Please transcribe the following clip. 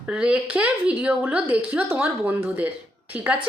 রেখে ভিডিওগুলো দেখিও তোমার বন্ধুদের, ঠিক আছে?